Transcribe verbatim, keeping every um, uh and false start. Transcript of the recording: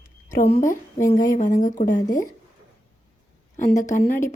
ரொம்ப வெங்காயம் வதங்கக்கூடாது. அந்த கண்ணாடி.